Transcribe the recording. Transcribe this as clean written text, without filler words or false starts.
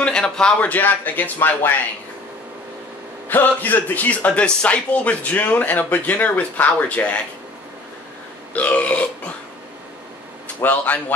And a Power Jack against my Wang. He's a disciple with Jun and a beginner with Power Jack. Well, I'm